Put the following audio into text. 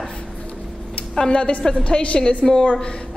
Now this presentation is more